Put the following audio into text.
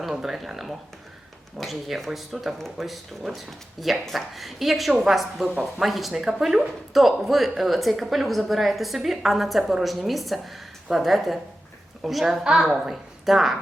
Ну, давай глянемо. Може, є ось тут або ось тут. Є, так. І якщо у вас випав магічний капелюх, то ви цей капелюх забираєте собі, а на це порожнє місце кладете вже новий. Так.